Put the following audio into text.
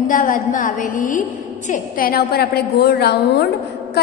અમદાવાદમાં આવેલી છે. તો એના ઉપર આપણે ગોળ રાઉન્ડ.